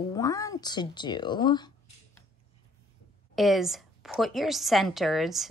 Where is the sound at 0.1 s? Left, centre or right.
Centre.